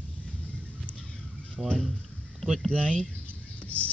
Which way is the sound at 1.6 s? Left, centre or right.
Centre.